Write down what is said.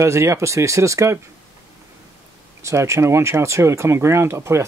Those are the outputs to the oscilloscope. So channel 1, channel 2 and the common ground. I'll probably have